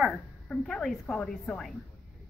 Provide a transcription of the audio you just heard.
From Kelly's Quality Sewing.